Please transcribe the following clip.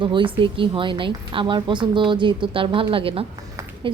হয়েছে কি হয় নাই। আমার পছন্দ যেহেতু তার ভাল লাগে না। এই।